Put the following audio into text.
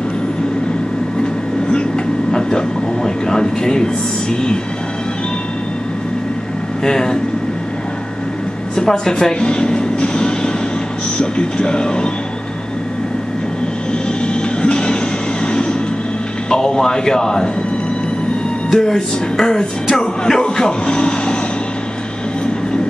Oh my god, you can't even see. Yeah. Surprise effect. Suck it down. Oh my god. This is Duke Nukem!